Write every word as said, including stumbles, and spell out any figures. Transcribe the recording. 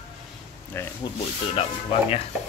Đấy, hút bụi tự động các bác nhé.